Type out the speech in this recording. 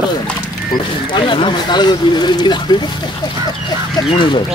3 kilo.